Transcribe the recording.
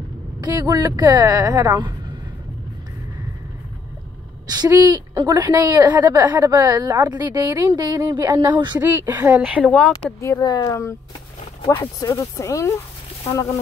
كيقول لك هذا شري، نقولوا حنايا هذا العرض اللي دايرين بانه شري الحلوة كدير 1.99. أنا.